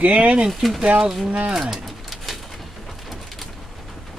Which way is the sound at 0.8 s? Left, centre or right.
Centre.